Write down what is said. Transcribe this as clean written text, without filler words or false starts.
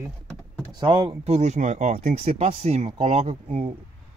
Só por último, ó, tem que ser para cima. Coloca o.